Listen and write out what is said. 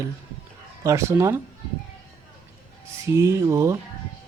Personal CO।